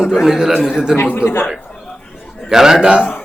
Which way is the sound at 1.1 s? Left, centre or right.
Left.